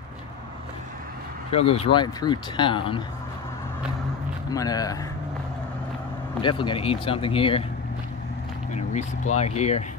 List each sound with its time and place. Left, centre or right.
1.5 s speech: left
4.5 s speech: centre
6.4 s speech: centre
8.7 s speech: left